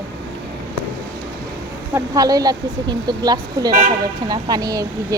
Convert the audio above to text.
But ভালোই লাগতেছে, কিন্তু গ্লাস খুলে রাখা যাচ্ছে না, পানি ভিজে।